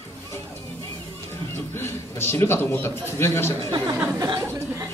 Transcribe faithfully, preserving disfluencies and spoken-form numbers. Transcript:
死ぬかと思ったってつぶやきましたね。